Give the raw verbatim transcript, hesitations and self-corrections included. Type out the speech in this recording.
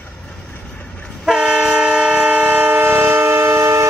(no speech)